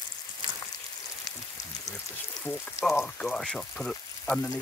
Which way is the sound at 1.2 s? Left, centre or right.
Left.